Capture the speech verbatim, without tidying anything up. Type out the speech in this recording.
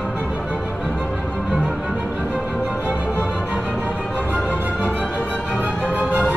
(no speech)